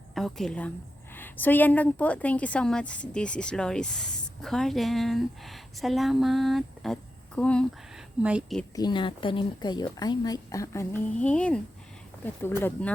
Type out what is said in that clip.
Okay lang. So, yan lang po. Thank you so much. This is Lory's Garden. Salamat. At kung may itinatanim kayo ay may aanihin. Katulad na.